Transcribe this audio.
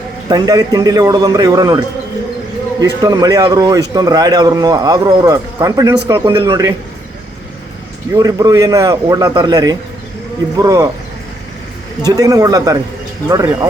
ತಂಡ್ಯಾಗ ತಿಂಡಿಲೆ ಓಡೋದಂದ್ರೆ ಇವ್ರ ನೋಡ್ರಿ. ಇಷ್ಟೊಂದು ಮಳೆ ಆದರೂ, ಇಷ್ಟೊಂದು ರಾಡಿ ಆದ್ರೂ ಅವ್ರ ಕಾನ್ಫಿಡೆನ್ಸ್ ಕಳ್ಕೊಂಡಿಲ್ಲ ನೋಡ್ರಿ. ಇವರಿಬ್ಬರು ಏನು ಓಡ್ಲತ್ತಾರಲ್ಲ ರೀ, ಇಬ್ಬರು ಜೊತೆಗೆ ಓಡ್ಲತ್ತಾರ ನೋಡ್ರಿ.